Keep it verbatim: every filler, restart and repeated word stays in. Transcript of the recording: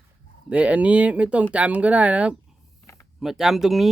แต่อันนี้ไม่ต้องจำก็ได้นะครับ มาจำตรงนี้